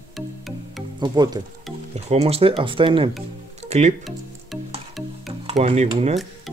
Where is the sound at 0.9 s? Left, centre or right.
Centre.